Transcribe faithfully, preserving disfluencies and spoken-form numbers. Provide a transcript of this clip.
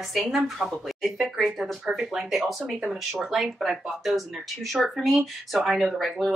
I stain them? Probably. They fit great. They're the perfect length. They also make them in a short length, but I bought those and they're too short for me, so I know the regular